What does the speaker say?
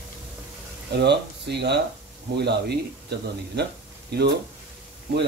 အဲ့တော့ဆီကမွှေးလာပြီကြက်သွန်နီနော်ဒီလိုမွှေး။